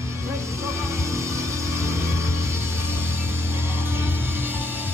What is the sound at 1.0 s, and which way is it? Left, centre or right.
Music, right.